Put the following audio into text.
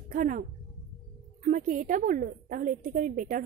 নাও। আমাকে এটা বললো, তাহলে এর থেকে আমি বেটার।